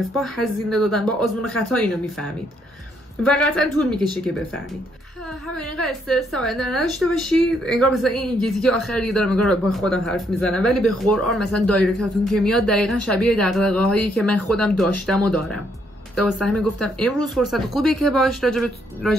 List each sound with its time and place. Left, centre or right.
0.1 s a woman's voice: centre
3.3 s a woman's voice: centre
3.7 s speech: centre
5.5 s a woman's voice: centre